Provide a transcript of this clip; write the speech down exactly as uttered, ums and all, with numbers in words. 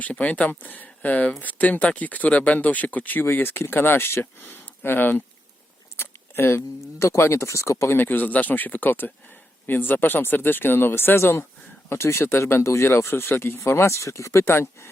Już nie pamiętam. W tym takich, które będą się kociły, jest kilkanaście. Dokładnie to wszystko powiem, jak już zaczną się wykoty. Więc zapraszam serdecznie na nowy sezon. Oczywiście też będę udzielał wszelkich informacji, wszelkich pytań.